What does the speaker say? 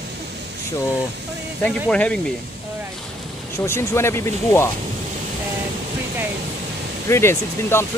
So thank you for having me. All right. So since when have you been Goa? 3 days. 3 days. It's been done 3